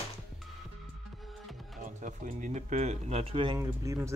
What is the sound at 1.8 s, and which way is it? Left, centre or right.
Speech, right.